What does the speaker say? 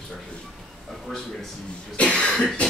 Structures. Of course, we're going to see just.